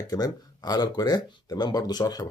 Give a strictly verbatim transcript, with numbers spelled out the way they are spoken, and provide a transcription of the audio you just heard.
كمان على القناة، تمام، برضو شرح.